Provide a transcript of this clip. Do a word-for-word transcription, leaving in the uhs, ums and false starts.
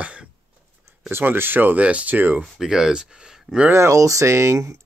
I just wanted to show this too, because remember that old saying,